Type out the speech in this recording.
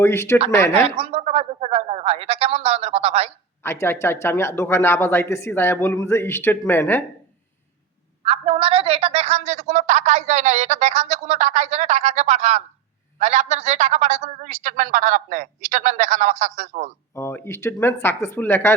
ওই স্টেটমেন্ট, হ্যাঁ। এখন পর্যন্ত ভাই দেশে যায় নাই ভাই, এটা কেমন ধরনের কথা ভাই? আচ্ছা আচ্ছা আচ্ছা, আমি দোকানে আবার যাইতেছি, যাইয়া বলুন যে স্টেটমেন্ট, হ্যাঁ। আপনি ওনারে এটা দেখান যে কোনো টাকাই যায় না, এটা দেখান যে কোনো টাকাই যায় না, টাকাকে পাঠান। নাহলে আপনার যে টাকা পাঠাচ্ছেন স্টেটমেন্ট পাঠান, আপনি স্টেটমেন্ট দেখান আমাকে সাকসেসফুল। ও, স্টেটমেন্ট সাকসেসফুল লেখা।